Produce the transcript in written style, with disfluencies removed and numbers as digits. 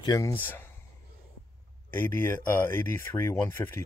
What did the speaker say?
Wilkins AD3 150.